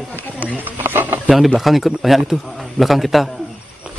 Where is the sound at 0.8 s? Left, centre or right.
Right.